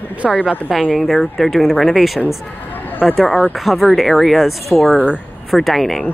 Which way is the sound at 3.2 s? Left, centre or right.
Left.